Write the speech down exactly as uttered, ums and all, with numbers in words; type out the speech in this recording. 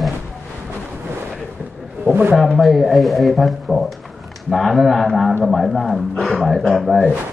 ผมไปทำไอ้ไอ้ไอ้พาสปอร์ตนานนะนานนานสมัยนานสมัยตอนได้